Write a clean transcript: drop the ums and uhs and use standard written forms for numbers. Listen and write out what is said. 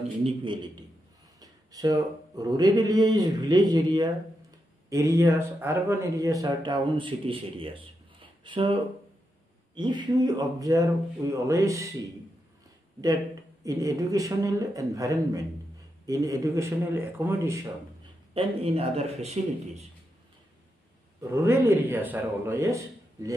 Inequality. So rural area is village areas, urban areas are town cities areas. So if you observe, we always see that in educational environment, in educational accommodation and in other facilities, rural areas are always.